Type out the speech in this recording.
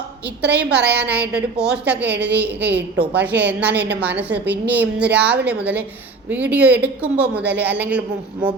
ഇത്രയും പറയാനായിട്ടൊരു പോസ്റ്റൊക്കെ എഴുതി ഒക്കെ ഇട്ടു. പക്ഷേ എന്നാലും എന്റെ മനസ്സ് പിന്നെയും ഇന്ന് രാവിലെ മുതൽ വീഡിയോ എടുക്കുമ്പോൾ മുതൽ അല്ലെങ്കിൽ.